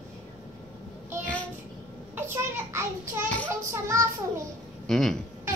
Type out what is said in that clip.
And I try to punch them off of me.